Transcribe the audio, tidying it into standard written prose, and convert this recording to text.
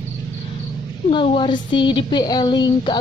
Ngawarsi dipieling ka.